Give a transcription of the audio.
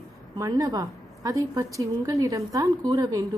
மன்னவா, அதை பற்றி உங்களிடம்தான் கூற வேண்டும்.